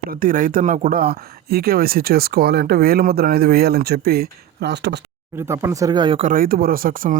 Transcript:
ప్రతి రైతన్న కూడా ఈకేవైసీ చేసుకోవాలి, అంటే వేలిముద్ర అనేది వేయాలని చెప్పి రాష్ట్ర మీరు తప్పనిసరిగా ఈ యొక్క రైతు భరోసాకు సంబంధించి.